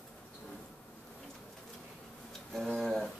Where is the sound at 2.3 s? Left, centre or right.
Centre.